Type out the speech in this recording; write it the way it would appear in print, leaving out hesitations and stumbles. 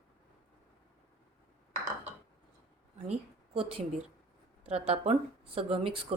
आणि कोथिंबीर. तर आता आपण सगळं मिक्स करू.